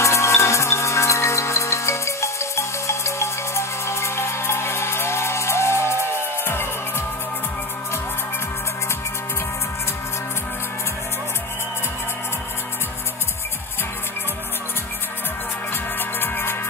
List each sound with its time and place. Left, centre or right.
0.0 s music: left
16.2 s music: left